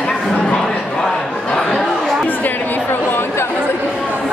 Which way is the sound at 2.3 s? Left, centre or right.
Left.